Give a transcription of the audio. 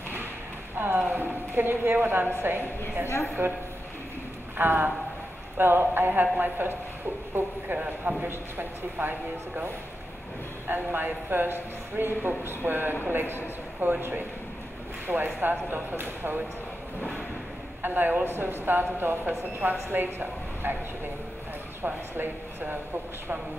Can you hear what I'm saying? Yes. Good. Well, I had my first book published 25 years ago, and my first three books were collections of poetry. So I started off as a poet. And I also started off as a translator, actually. I translate books from